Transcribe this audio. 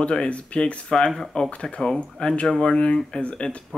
Model is PX5 Octa-core, Android version is